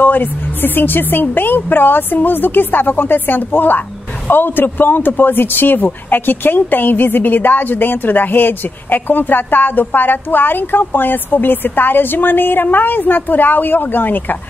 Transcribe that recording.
Se sentissem bem próximos do que estava acontecendo por lá. Outro ponto positivo é que quem tem visibilidade dentro da rede é contratado para atuar em campanhas publicitárias de maneira mais natural e orgânica.